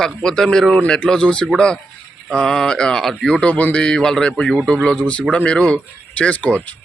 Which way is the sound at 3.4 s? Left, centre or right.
Left.